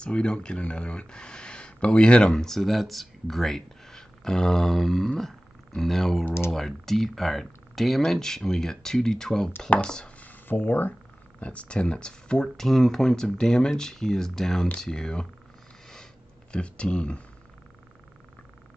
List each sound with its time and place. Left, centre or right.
0.0 s speech: centre
10.2 s speech: left
11.3 s speech: left
16.5 s speech: left